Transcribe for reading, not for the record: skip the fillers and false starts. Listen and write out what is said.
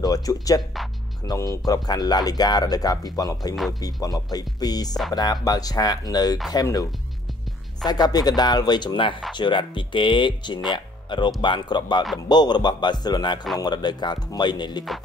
ដ៏ជក់ចិត្តក្នុងក្របខ័ណ្ឌ La Liga រដូវកាល2021-2022សប្តាហ៍បើកឆាកនៅ Camp Nou។ ខ្សែការពារកណ្ដាលវ័យចំណាស់ Gerard Piqué ជាអ្នករកបានគ្រាប់បាល់ដំបូងរបស់បាសេឡូណាក្នុងរដូវកាលថ្មីនៃលីកកំ